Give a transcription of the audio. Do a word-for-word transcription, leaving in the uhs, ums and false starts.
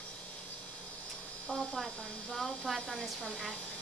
Ball python. Ball python is from Africa.